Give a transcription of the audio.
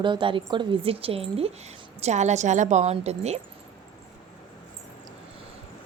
3వ తారీఖు కూడా విజిట్ చేయండి, చాలా చాలా బాగుంటుంది.